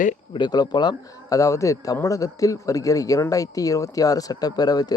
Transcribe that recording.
வீடியோக்குள்ள போகலாம். அதாவது தமிழகத்தில் வருகிற 2026 சட்டப்பேரவை.